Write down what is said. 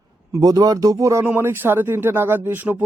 বুধবার দুপুর আনুমানিক 3:30 নাগাদ বিষ্ণুপুর।